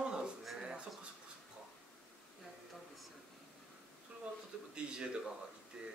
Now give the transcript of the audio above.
うなんですね。そっかそっかそっか。やったんですよね。それは例えば DJ とかがいて。